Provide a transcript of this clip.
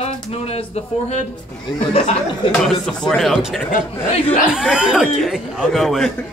Known as the forehead. Oh, it's the forehead, okay. Okay, I'll go with.